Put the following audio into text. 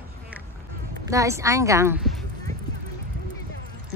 Da ist Eingang.